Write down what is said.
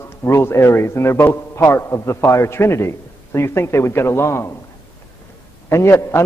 rules Ares, and they're both part of the fire trinity. So you think they would get along. And yet,